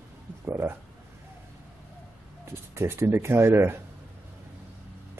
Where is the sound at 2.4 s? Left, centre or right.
Right.